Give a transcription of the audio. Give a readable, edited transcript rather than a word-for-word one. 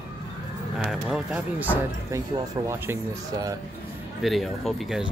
Alright, well, with that being said, thank you all for watching this video. Hope you guys